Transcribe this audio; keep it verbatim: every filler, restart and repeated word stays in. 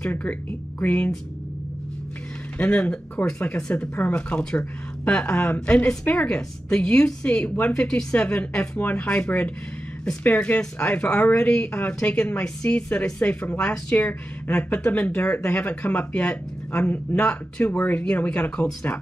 Greens. And then, of course, like I said, the permaculture. But, um, and asparagus, the U C one fifty-seven F one hybrid asparagus. I've already uh, taken my seeds that I saved from last year and I put them in dirt. They haven't come up yet. I'm not too worried. You know, we got a cold snap.